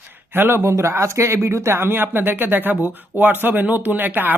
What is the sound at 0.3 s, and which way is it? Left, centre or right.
Speech, right.